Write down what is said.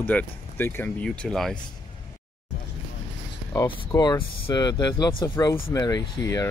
That they can be utilized. Of course, there's lots of rosemary here.